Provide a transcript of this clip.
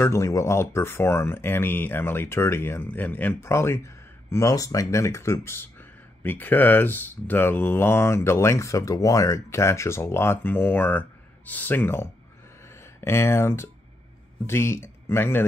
Certainly will outperform any MLA30 and probably most magnetic loops, because the length of the wire catches a lot more signal. And the magnetic